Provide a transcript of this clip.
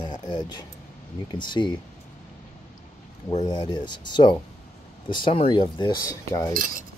That edge, and you can see where that is. So the summary of this, guys,